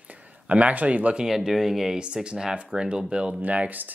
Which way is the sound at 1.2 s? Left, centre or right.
Centre.